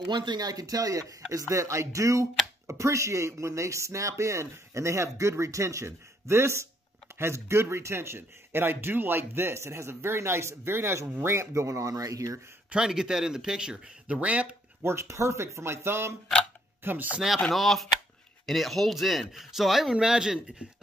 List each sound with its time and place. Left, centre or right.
0.4 s speech: right
1.5 s speech: right
2.6 s speech: right
2.9 s speech: right
12.7 s speech: centre
14.8 s speech: right
16.8 s speech: right
17.4 s speech: centre